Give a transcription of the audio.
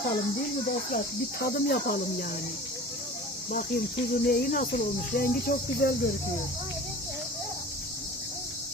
Yapalım değil mi dostlar? Bir tadım yapalım yani. Bakayım tuzu neyi nasıl olmuş. Rengi çok güzel gözüküyor.